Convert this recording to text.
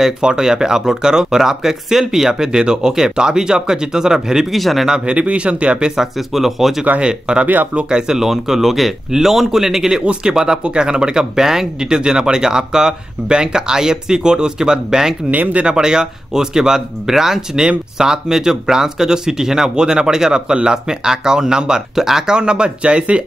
एक फोटो यहाँ पे अपलोड करो और आपका एक सेल्फी यहाँ पे दे दो। ओके, तो अभी जो आपका जितना सारा वेरिफिकेशन है ना, वेरिफिकेशन तो यहाँ पे सक्सेसफुल हो चुका है। और अभी आप लोग कैसे लोन को लोगे, लोन को लेने के लिए उसके बाद आपको क्या करना पड़ेगा, बैंक डिटेल्स देना पड़ेगा, आपका बैंक का IFSC code, उसके बाद बैंक नेम देना पड़ेगा, उसके बाद ब्रांच नेम, साथ में जो ब्रांच का जो सिटी है ना वो देना पड़ेगा, और आपका लास्ट में अकाउंट नंबर। तो अकाउंट नंबर जैसे ही